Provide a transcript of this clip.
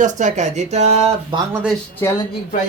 টাকায়, যেটা Bangladesh challenging price.